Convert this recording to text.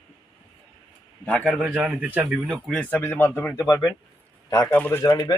ঢাকার বাইরে যারা নিতে চান, বিভিন্ন কুরিয়ার সার্ভিসের মাধ্যমে নিতে পারবেন। ঢাকার মধ্যে যারা নেবেন।